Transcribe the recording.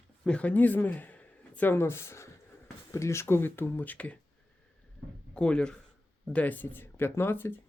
Механізми. Це у нас підліжкові тумбочки. Колір 10-15.